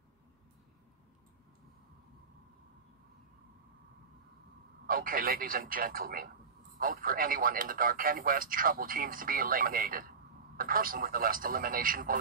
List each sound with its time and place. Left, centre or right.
4.8 s speech: right